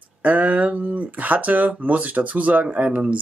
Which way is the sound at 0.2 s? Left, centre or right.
Right.